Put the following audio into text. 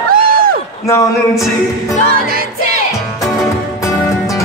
너 눈치. 너 눈치.